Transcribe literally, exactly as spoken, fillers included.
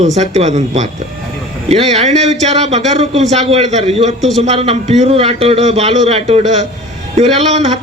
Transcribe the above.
ಸತ್ಯವಾದಂಥ ಮಾತು. ಇನ್ನು ಎರಡನೇ ವಿಚಾರ, ಬಗರ್ ಹುಕುಂ ಸಾಗು ಹೇಳಿದಾರೆ. ಇವತ್ತು ಸುಮಾರು ನಮ್ಮ ಪೀರು ರಾಠೋಡ್, ಬಾಲು ರಾಠೋಡ್ ಇವರೆಲ್ಲ ಒಂದು ಹತ್ತು.